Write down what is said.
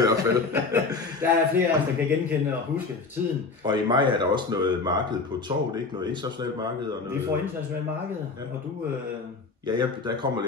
I hvert fald. Der er flere af os, der kan genkende og huske tiden. Og i maj er der også noget marked på torvet, ikke? Noget internationalt marked. Og noget. Vi får internationalt marked, og du. Ja, der kommer.